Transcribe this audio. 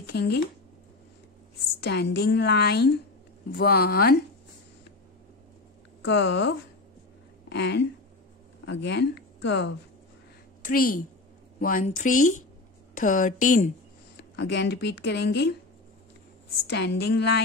लिखेंगे standing line 1, curve and again curve. 3 1 3 13। Again repeat करेंगे standing line.